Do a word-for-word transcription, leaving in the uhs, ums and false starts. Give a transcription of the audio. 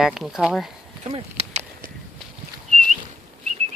Can you call her? Come here.